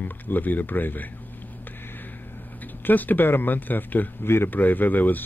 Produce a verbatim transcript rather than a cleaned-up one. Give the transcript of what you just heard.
La Vita Breve. Just about a month after Vita Breve, there was